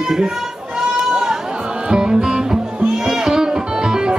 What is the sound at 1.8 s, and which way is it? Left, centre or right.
Music, right.